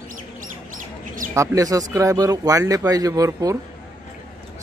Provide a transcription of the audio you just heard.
आपले सबस्क्रायबर वाढले पाहिजे भरपूर.